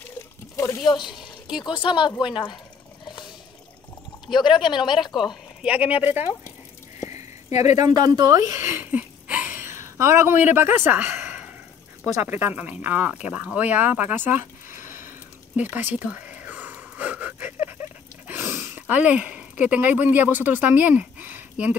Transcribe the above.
Por Dios, qué cosa más buena. Yo creo que me lo merezco, ya que me he apretado. Me he apretado un tanto hoy. Ahora, ¿cómo iré para casa? Pues apretándome. No, que va. Voy ya para casa. Despacito. Vale, que tengáis buen día vosotros también. Y entre